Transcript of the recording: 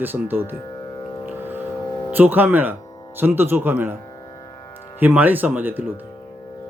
संत होते. चोखामेळा, संत चोखामेळा हे माळी समाजातील होते.